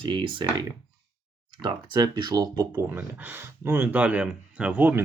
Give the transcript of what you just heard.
Цієї серії. Так, це пішло в поповнення. Ну і далі в обмін.